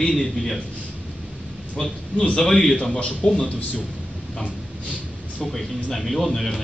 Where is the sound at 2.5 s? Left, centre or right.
Centre.